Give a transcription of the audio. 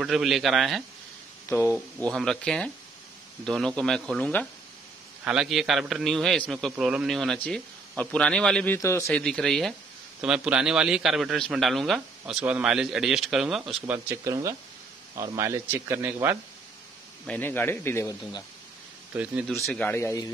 Carburettor भी लेकर आए हैं, तो वो हम रखे हैं, दोनों को मैं खोलूँगा। हालांकि ये कार्बोरेटर न्यू है, इसमें कोई प्रॉब्लम नहीं होना चाहिए, और पुराने वाली भी तो सही दिख रही है, तो मैं पुराने वाली ही कार्बोरेटर इसमें डालूंगा और उसके बाद माइलेज एडजस्ट करूंगा, उसके बाद चेक करूंगा, और माइलेज चेक करने के बाद मैंने गाड़ी डिलीवर दूंगा। तो इतनी दूर से गाड़ी आई हुई।